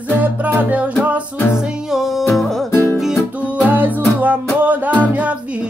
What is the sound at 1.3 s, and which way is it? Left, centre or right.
Music, left.